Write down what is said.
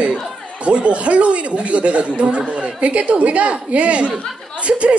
거의 뭐 할로윈의 공기가 돼가지고 조만간에 이렇게 또 우리가 예 스트레스.